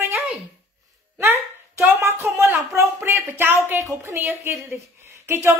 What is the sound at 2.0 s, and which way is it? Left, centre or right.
A man's voice, right.